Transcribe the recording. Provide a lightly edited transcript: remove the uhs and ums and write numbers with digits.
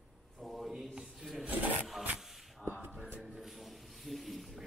So each student will have a presentation opportunity.